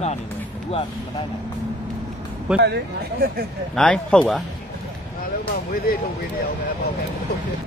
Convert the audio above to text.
နေတယ်အခုကမတိုက်နိုင် နိုင်ဟုတ်ပါ အားလုံးမမွေးသေးထုတ်ပေးနေအောင်ပဲပေါက်ခဲ့။